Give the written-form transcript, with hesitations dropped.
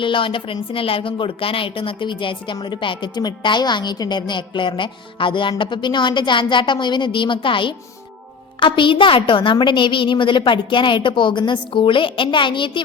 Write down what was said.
ഓന്റെ ഫ്രണ്ട്സിന് എല്ലാവർക്കും കൊടുക്കാനായിട്ടെന്നൊക്കെ വിചാരിച്ചിട്ട് നമ്മളൊരു പാക്കറ്റ് മിഠായി വാങ്ങിയിട്ടുണ്ടായിരുന്നു എക്ലെയറിന്റെ. അത് കണ്ടപ്പോൾ പിന്നെ ഓന്റെ ചാഞ്ചാട്ടം മുഴുവൻ ഇതീമൊക്കെ. അപ്പൊ ഇതാട്ടോ നമ്മുടെ നെവി ഇനി മുതൽ പഠിക്കാനായിട്ട് പോകുന്ന സ്കൂള്. എന്റെ അനിയത്തി.